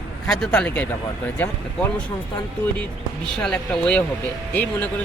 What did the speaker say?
খাদ্য তালিকায় ব্যবহার করে, যেমন কর্মসংস্থান তৈরির বিশাল একটা ওয়ে হবে এই মনে করে।